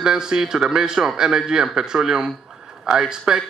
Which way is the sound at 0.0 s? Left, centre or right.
Centre.